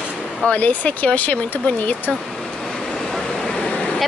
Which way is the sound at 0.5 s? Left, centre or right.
Left.